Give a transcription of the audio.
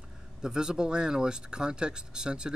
The Visible Analyst Context-Sensitive